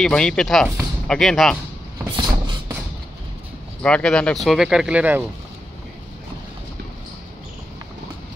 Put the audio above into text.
वहीं पे था अगेन। हाँ, गार्ड का ध्यान रख, सोबे करके ले रहा है वो।